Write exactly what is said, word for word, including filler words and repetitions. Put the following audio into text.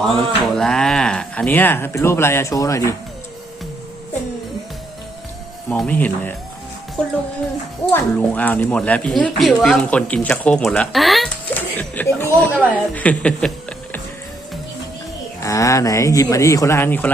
รสโคลาอันเนี้ยเป็นรูปอะไรอะโชว์หน่อยดิ เป็น มองไม่เห็นเลยอะ คุณลุงอ้วน คุณลุงอ้าวนี่หมดแล้วพี่พี่พี่มงคลกินชักโครกหมดแล้ว โคกอร่อยอะ อ่าไหนหยิบมาดิคนละอันนี่คนละ